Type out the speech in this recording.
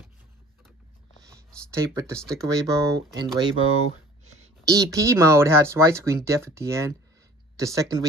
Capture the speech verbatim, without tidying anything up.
It's tape with the sticker label and label. E P mode has white screen death at the end. The second.